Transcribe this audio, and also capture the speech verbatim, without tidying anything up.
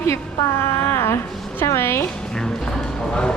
พริบตา ใช่ไหม